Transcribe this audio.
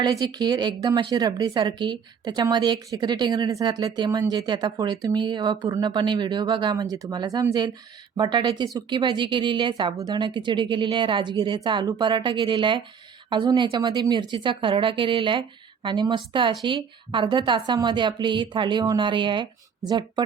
डाळीची खीर एकदम अशी रबडीसारखी, त्याच्यामध्ये एक सिक्रेट इंग्रेडियंट्स घातले, ते म्हणजे ते आता पुढे तुम्ही पूर्णपणे व्हिडिओ बघा म्हणजे तुम्हाला समजेल. बटाट्याची सुकी भाजी केलेली आहे, साबुदाणा खिचडी केलेली आहे, राजगिऱ्याचा आलू पराठा केलेला आहे, अजून याच्यामध्ये मिरचीचा खरडा केलेला आहे आणि मस्त अशी अर्ध्या तासामध्ये आपली ही थाळी होणारी आहे झटपट.